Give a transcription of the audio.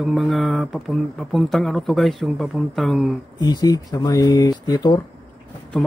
Yung mga papuntang ano to guys, yung papuntang easy sa may stator.